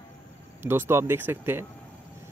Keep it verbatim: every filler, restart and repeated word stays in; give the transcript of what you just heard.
दोस्तों आप देख सकते हैं।